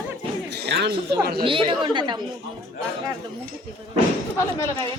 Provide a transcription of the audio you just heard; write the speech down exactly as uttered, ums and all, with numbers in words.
ಯಾನ್ ಸುಮಾರು. ನೀರು ಕೊಂಡ ಬಂಗಾರದ ಮೂಗುತಿ. ಮೇಲೆ.